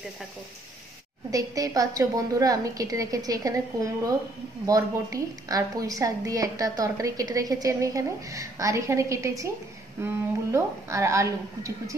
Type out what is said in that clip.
থাকো। দেখতেই পাচ্ছ বন্ধুরা, আমি কেটে রেখেছি এখানে কুমড়ো, বরবটি আর পুঁই শাক দিয়ে একটা তরকারি কেটে রেখেছি আমি এখানে। আর এখানে কেটেছি মূলো আর আলু কুচি কুচি।